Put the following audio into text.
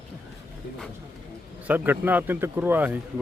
साहेब, घटना अत्यंत क्रूर आहे.